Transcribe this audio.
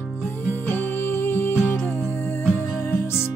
Later.